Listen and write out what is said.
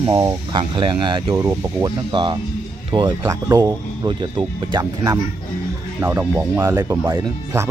មកខាងឃ្លាំងចូលរួមប្រកួតហ្នឹងក៏ធ្វើឲ្យផ្លាស់ប្ដូរដូចជាទូកប្រចាំឆ្នាំនៅតំបន់លេខ8ហ្នឹងផ្លាស់។